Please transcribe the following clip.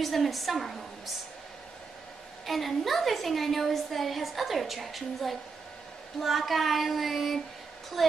Use them as summer homes. And another thing I know is that it has other attractions like Block Island,